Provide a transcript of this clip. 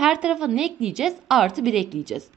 Her tarafa ne ekleyeceğiz? Artı 1 ekleyeceğiz.